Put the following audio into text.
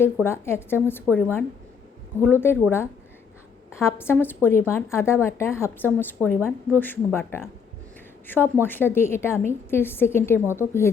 গুঁড়া 1 চামচ পরিমাণ, হলুদের গুঁড়া হাফ চামচ পরিমাণ, আদা বাটা হাফ চামচ পরিমাণ, রসুন বাটা। সব মশলা দিয়ে এটা আমি 30 সেকেন্ডের মতো ভেজে।